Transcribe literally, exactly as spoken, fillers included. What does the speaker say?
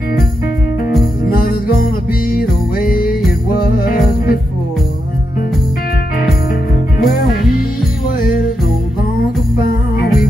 'Cause nothing's gonna be the way it was before. Where we were, it is no longer found. We